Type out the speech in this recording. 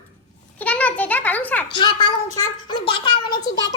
কি রান্না হচ্ছে এটা? পালং শাক? হ্যাঁ, পালং শাক। আমি ডাটা বলেছি, ডাটা।